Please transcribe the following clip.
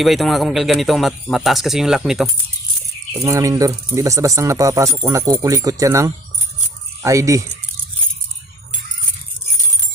Iba itong mga kamangkal ganito, mataas kasi yung lock nito. Pag mga mindor, hindi basta-bastang napapasok o nakukulikot yan ng ID.